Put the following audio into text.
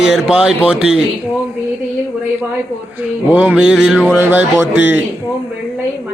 ஏற்பாய் போற்றி. ஓம் வீதியில் உறைவாய் போற்றி. ஓம் வீதியில் உறைவாய் போற்றி. ஓம் வெள்ளை.